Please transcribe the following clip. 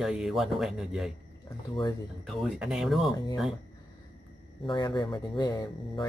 Chơi qua Noel rồi về. Ăn thua gì? Ăn thua gì anh em đúng không? Đấy. Anh em mà. Noel về mày tính về Noel.